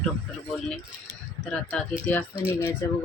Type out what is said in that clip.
Doctor बोलले. तर आता किती वाजता निघायचं बघू.